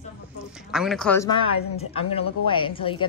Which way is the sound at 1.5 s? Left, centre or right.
Left.